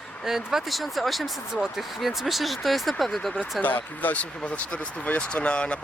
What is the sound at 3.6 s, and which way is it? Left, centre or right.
Speech, left.